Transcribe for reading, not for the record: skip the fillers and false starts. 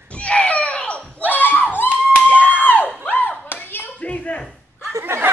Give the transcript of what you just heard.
Yeah! What? Yeah! What are you? Jesus!